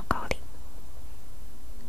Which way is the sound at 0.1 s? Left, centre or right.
Centre.